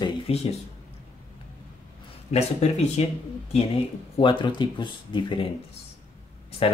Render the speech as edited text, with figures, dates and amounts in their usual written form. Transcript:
Edificios. La superficie tiene cuatro tipos diferentes. Está